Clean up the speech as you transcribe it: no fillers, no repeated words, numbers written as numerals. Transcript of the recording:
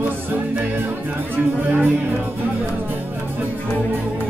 Sundown, not to worry of the odds, let them go.